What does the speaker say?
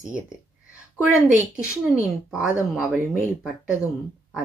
குழந்தை கிருஷ்ணனின் பாதம் அவள் மேல் பட்டதும்.